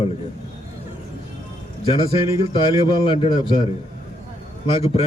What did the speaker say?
వాళ్ళకి. జన సైనికులు తాలిబాన్లు అంటాడు ఒకసారి. నాకు.